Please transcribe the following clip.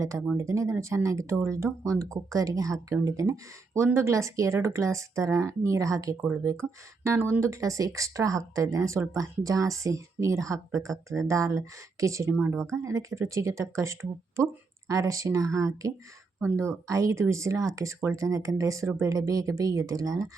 ತಗೊಂಡಿದ್ದೇನೆ. ಇದನ್ನು ಚೆನ್ನಾಗಿ ತೊಳೆದು ಒಂದು ಕುಕ್ಕರಿಗೆ ಹಾಕಿಕೊಂಡಿದ್ದೇನೆ. ಒಂದು ಗ್ಲಾಸ್ಗೆ 2 ಗ್ಲಾಸ್ ಥರ ನೀರು ಹಾಕಿಕೊಳ್ಬೇಕು. ನಾನು ಒಂದು ಗ್ಲಾಸ್ ಎಕ್ಸ್ಟ್ರಾ ಹಾಕ್ತಾಯಿದ್ದೇನೆ, ಸ್ವಲ್ಪ ಜಾಸ್ತಿ ನೀರು ಹಾಕಬೇಕಾಗ್ತದೆ ದಾಲ್ ಕಿಚಡಿ ಮಾಡುವಾಗ. ಅದಕ್ಕೆ ರುಚಿಗೆ ತಕ್ಕಷ್ಟು ಉಪ್ಪು, ಅರಶಿನ ಹಾಕಿ ಒಂದು 5 ವಿಸಿಲು ಹಾಕಿಸ್ಕೊಳ್ತೇನೆ. ಯಾಕೆಂದರೆ ಹೆಸರು ಬೇಳೆ ಬೇಗ ಬೇಯೋದಿಲ್ಲ ಅಲ್ಲ.